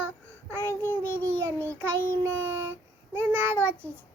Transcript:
অনেকদিন বিরিয়ানি খাই না।